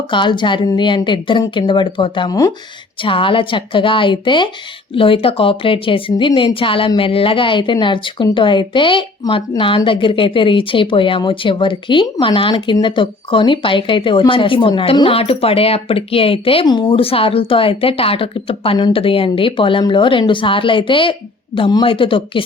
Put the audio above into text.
కాలు జారింది అంటే ఇద్దరం కింద పడిపోతాము. చాలా చక్కగా అయితే లోహిత కోఆపరేట్ చేసింది. నేను చాలా మెల్లగా అయితే నడుచుకుంటూ అయితే మా నాన్న దగ్గరికి అయితే రీచ్ అయిపోయాము. చివరికి మా నాన్న కింద తొక్కుకొని పైకి అయితే మనకి మొత్తం నాటు పడే అప్పటికి అయితే 3 సార్లతో అయితే టాటర్కి పని ఉంటుంది అండి పొలంలో. 2 సార్లు అయితే దమ్ము అయితే తొక్కి.